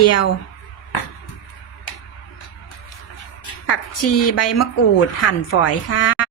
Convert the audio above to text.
ยว ผักชีใบมะกรูดหั่นฝอยค่ะ